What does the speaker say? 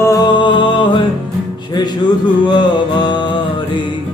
সে শুধু আমারই।